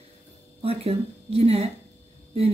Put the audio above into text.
Bakın yine.